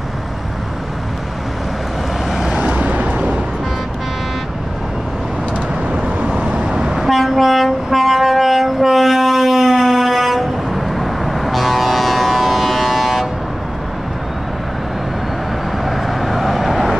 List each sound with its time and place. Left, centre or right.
2.8 s vehicle: right
5.9 s vehicle: right; by 7.0 s centre
7.0 s train: centre
15.8 s vehicle: centre